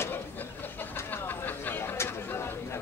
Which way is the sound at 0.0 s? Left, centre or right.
Left.